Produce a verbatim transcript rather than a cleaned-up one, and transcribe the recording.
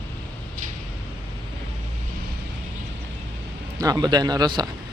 આ બધા એના રસા.